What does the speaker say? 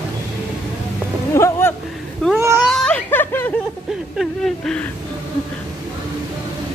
Wow! Wow!